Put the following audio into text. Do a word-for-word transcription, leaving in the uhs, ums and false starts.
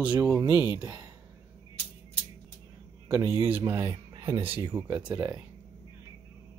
You will need. I'm gonna use my Hennessy hookah today.